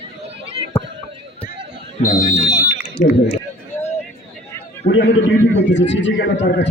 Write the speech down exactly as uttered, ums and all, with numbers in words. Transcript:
হ্যাঁ, গোল হয়ে গেল। উনি আমাদের ডিউটি করতেছে, সিসি ক্যামেরা তার কাছে।